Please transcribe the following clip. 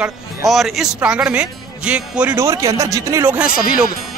और इस प्रांगण में ये कॉरिडोर के अंदर जितने लोग हैं सभी लोग।